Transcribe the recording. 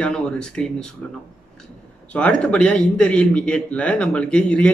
ஒரு ஸ்க்ரீன்னு சொல்லணும். ஸோ அடுத்தபடியாக இந்த Realme 8ல் நம்மளுக்கு.